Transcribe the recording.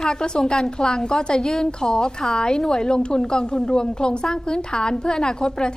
กระทรวงการคลังก็จะยื่นขอขายหน่วยลงทุนกองทุนรวมโครงสร้างพื้นฐานเพื่ออนาคตประเท